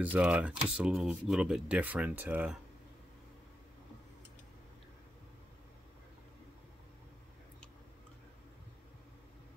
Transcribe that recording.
Is just a little bit different.